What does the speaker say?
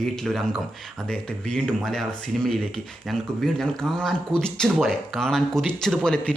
വീട്ടിലൊരു അംഗം അദ്ദേഹത്തെ വീണ്ടും മലയാള സിനിമയിലേക്ക് ഞങ്ങൾക്ക് വീണ്ടും ഞങ്ങൾ കാണാൻ കൊതിച്ചതുപോലെ.